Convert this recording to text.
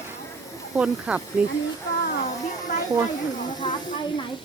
คนขับนี่ อันนี้ก็บิ๊กไบค์ไปถึงนะคะ ไปไหน